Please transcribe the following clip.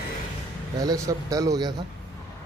पहले सब डल हो गया था।